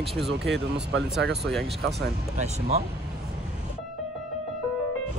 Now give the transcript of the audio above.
Ich mir so, okay, dann muss Balenciaga Store hier eigentlich krass sein. Reiche Mann.